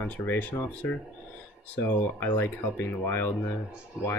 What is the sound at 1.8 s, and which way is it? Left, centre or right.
Speech, left.